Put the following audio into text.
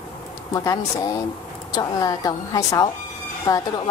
Một cái mình sẽ chọn là cổng 26 và tốc độ.